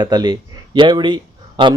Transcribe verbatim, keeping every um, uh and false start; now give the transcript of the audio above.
आले. यावेळी.